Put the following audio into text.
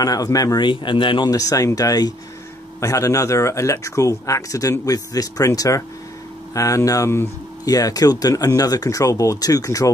Ran out of memory, and then on the same day I had another electrical accident with this printer, and yeah, killed another control board, two control.